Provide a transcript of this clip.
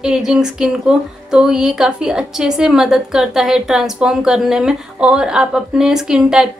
Ageing skin को, तो ये काफ़ी अच्छे से मदद करता है ट्रांसफॉर्म करने में। और आप अपने स्किन टाइप